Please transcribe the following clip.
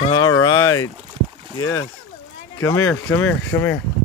All right. Yes. Come here, come here, come here.